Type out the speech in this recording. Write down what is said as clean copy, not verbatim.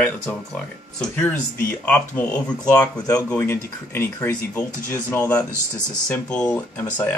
Alright, let's overclock it. So here's the optimal overclock without going into any crazy voltages and all that. This is just a simple MSI